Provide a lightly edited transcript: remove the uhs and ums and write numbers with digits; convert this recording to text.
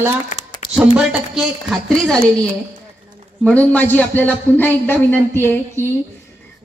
मला 100% खात्री झालेली आहे. म्हणून माझी आपल्याला पुन्हा एकदा विनंती आहे की.